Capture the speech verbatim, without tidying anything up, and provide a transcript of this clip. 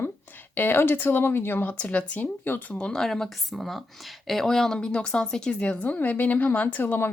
Ee, önce tığlama videomu hatırlatayım. YouTube'un arama kısmına e, Oya Hanım bin doksan sekiz yazın ve benim hemen tığlama